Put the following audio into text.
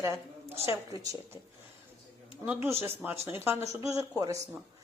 Ще включити. Воно дуже смачно і головне, що дуже корисно.